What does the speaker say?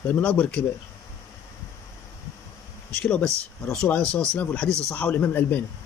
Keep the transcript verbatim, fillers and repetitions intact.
بل من أكبر الكبائر. مش كده وبس، الرسول عليه الصلاة والسلام في الحديث الصححه الإمام الألباني.